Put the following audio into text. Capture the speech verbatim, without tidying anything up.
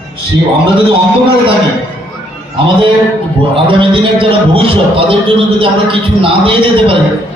সে আমরা যদি অন্ধকারে থাকি, আমাদের আগামী দিনের যারা ভবিষ্যৎ, তাদের জন্য যদি আমরা কিছু না দিয়ে যেতে পারি।